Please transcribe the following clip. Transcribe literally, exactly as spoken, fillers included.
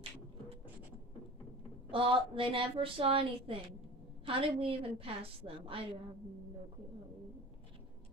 Oh, they never saw anything. How did we even pass them? I do have no clue how we.